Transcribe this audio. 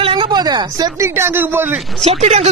எங்க போகுது? செப்டிக் டேங்குக்கு போகுது. Septic tank.